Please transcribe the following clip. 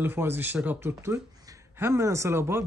50% ishlab qolib turibdi. Hamma narsalar bor.